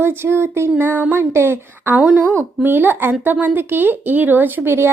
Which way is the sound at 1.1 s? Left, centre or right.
Right.